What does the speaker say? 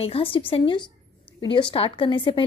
Megha's Tips and News. Video start करने से पहले।